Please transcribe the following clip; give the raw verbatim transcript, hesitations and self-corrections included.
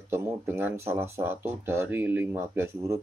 Bertemu dengan salah satu dari lima belas huruf.